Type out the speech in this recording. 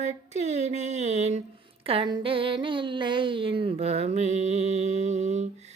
பற்றினேன் கண்டேனில்லை இன்பமே.